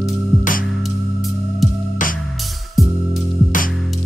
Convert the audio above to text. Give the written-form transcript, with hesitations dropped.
(no speech)